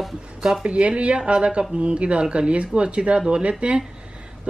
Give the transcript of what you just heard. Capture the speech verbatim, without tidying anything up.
Cup ये लिया, आधा कप मूंग की दाल का लिया। इसको अच्छी तरह धो लेते हैं। तो।